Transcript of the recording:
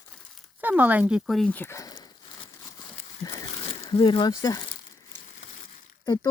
Це маленький корінчик вирвався.